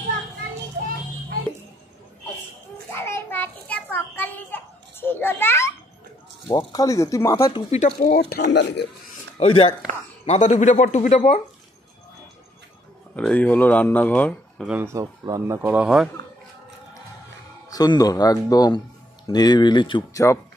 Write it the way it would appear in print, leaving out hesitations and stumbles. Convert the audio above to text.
বকখালিতে তুই মাথায় টুপিটা পর, ঠান্ডা লেগে। ওই দেখ, মাথা টুপিটা পর, টুপিটা পর। আর এই হলো রান্নাঘর, এখানে সব রান্না করা হয়। সুন্দর, একদম নিরিবিলি, চুপচাপ।